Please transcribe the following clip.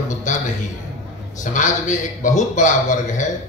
मुद्दा नहीं है। समाज में एक बहुत बड़ा वर्ग है।